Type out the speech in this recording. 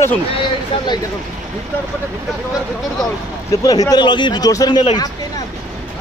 ଆସନ୍ତୁ। ସେ ପୁରା ଭିତରେ ଲଗେଇ ଜୋରସୋର ନିଆଁ ଲାଗିଛି।